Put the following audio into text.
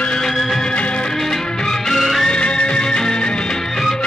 (no speech)